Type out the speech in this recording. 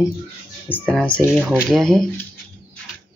इस तरह से ये हो गया है।